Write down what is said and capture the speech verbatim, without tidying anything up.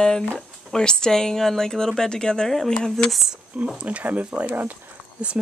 And we're staying on like a little bed together, and we have this, I'm gonna try and move the light around, this